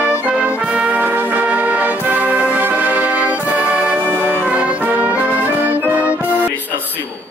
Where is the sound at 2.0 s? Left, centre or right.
Right.